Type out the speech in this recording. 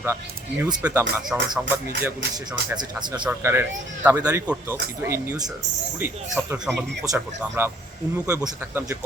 আমরা নিউজ পেতাম না। সংবাদ মিডিয়াগুলি সে সময় ফ্যাসিস্ট হাসিনা সরকারের তাবেদারি করতো, কিন্তু এই নিউজগুলি সত্য সংবাদগুলি প্রচার করতো। আমরা উন্মুখ হয়ে বসে থাকতাম যে।